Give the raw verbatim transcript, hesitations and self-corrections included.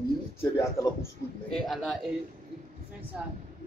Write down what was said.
Ni cɛ bɛ atalaku sugu jumɛn? Eh Ala, eh fɛn sa.